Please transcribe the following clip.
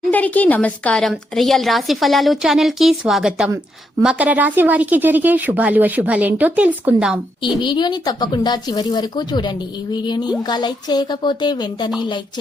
అందరికీ నమస్కారం. రియల్ రాశి ఫలాలు ఛానల్ కి స్వాగతం. మకర రాశి వారికి జరిగే శుభాలు అశుభాలేంటో తెలుసుకుందాం. ఈ వీడియోని తప్పకుండా చివరి వరకు చూడండి. ఈ వీడియోని ఇంకా లైక్ చేయకపోతే వెంటనే లైక్.